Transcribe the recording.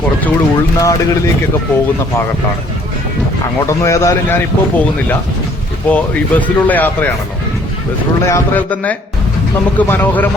കുറച്ചുകൂടി ഉൾനാടുകളിലേക്കൊക്കെ പോകുന്ന ഭാഗത്താണ്. അങ്ങോട്ടൊന്നും ഏതായാലും ഞാൻ ഇപ്പോൾ പോകുന്നില്ല. ഇപ്പോൾ ഈ ബസ്സിലുള്ള യാത്രയാണല്ലോ. ബസ്സിലുള്ള യാത്രയിൽ തന്നെ നമുക്ക് മനോഹരമായ.